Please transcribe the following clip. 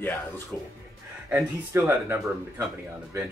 Yeah, it was cool. And he still had a number of them to company on.